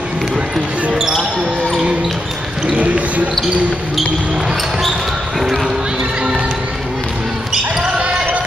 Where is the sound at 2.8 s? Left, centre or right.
Right.